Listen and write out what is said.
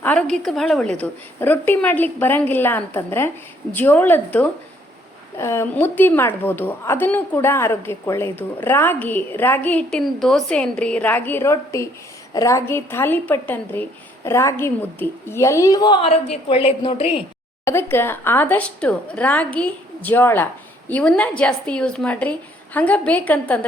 ಆರೋಗ್ಯಕ್ಕೆ ಬಹಳ ಒಳ್ಳೆಯದು. ರೊಟ್ಟಿ ಮಾಡ್ಲಿಕ್ಕೆ ಬರಂಗಿಲ್ಲ ಅಂತಂದ್ರೆ ಜೋಳದ್ದು ಮುದ್ದೆ ಮಾಡ್ಬೋದು, ಅದನ್ನು ಕೂಡ ಆರೋಗ್ಯಕ್ಕೆ ಒಳ್ಳೆಯದು. ರಾಗಿ ಹಿಟ್ಟಿನ ದೋಸೆ ಏನ್ರಿ, ರಾಗಿ ರೊಟ್ಟಿ, ರಾಗಿ ಥಾಲಿಪಟ್ಟನ್ರಿ, ರಾಗಿ ಮುದ್ದೆ ಎಲ್ಲವೂ ಆರೋಗ್ಯಕ್ಕೆ ಒಳ್ಳೇದು ನೋಡ್ರಿ. ಅದಕ್ಕೆ ಆದಷ್ಟು ರಾಗಿ, ಜೋಳ ಇವನ್ನ ಜಾಸ್ತಿ ಯೂಸ್ ಮಾಡಿರಿ. ಹಂಗೆ ಬೇಕಂತಂದ್ರೆ.